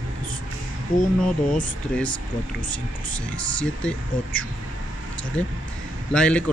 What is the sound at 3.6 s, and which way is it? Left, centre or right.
Speech, centre.